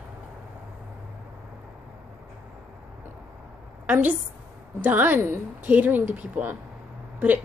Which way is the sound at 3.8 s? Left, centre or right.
Right.